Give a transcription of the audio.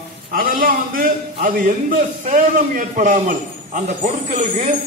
அதெல்லாம் வந்து அது எந்த சேதம் ஏற்படாமல் அந்த பொருட்களுக்கு.